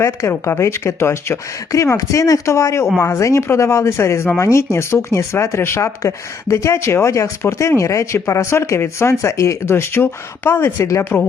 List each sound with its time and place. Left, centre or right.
0.0 s speech: left